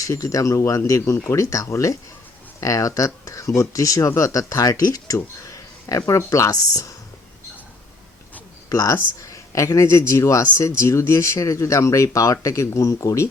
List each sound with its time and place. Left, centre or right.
0.0 s speech: left
8.7 s speech: left